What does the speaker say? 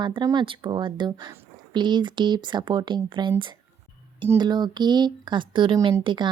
మాత్రం మర్చిపోవద్దు. Please keep supporting friends. ఇందులోకి కస్తూరి మెంతి.